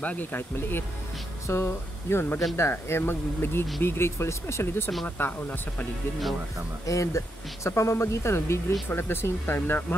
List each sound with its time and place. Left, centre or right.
0.0 s speech: left
5.0 s speech: left
6.9 s speech: left
8.8 s speech: left